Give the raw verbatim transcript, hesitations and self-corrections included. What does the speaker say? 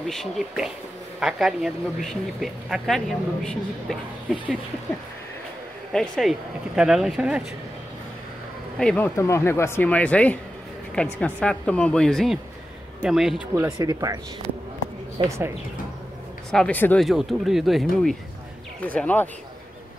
Bichinho de pé. A carinha do meu bichinho de pé. A carinha do meu bichinho de pé. É isso aí. Aqui tá na lanchonete. Aí vamos tomar um negocinho mais aí. Ficar descansado, tomar um banhozinho. E amanhã a gente pula a de parte. É isso aí. Salve esse dois de outubro de dois mil e dezenove.